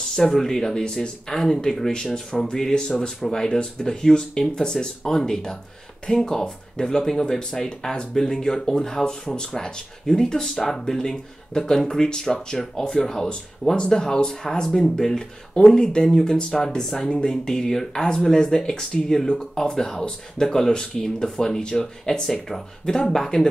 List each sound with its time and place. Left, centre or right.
0.2 s speech: centre
6.1 s speech: left
6.4 s speech: centre